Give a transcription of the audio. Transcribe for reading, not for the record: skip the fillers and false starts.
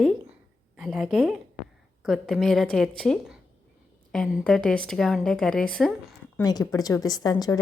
అలాగే కొత్తిమీర చేర్చి ఎంతో టేస్ట్గా ఉండే కర్రీస్ మీకు ఇప్పుడు చూపిస్తాను చూడండి.